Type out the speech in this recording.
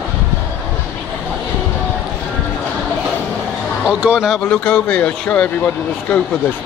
I'll go and have a look over here, show everybody the scope of this.